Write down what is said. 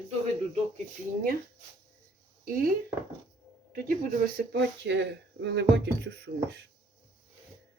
Доведу до кипіння і тоді буду висипати, виливати цю суміш.